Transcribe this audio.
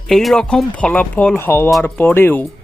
এই রকম ফলাফল হওয়ার পরেও।